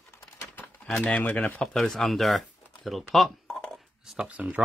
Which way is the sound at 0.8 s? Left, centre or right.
Centre.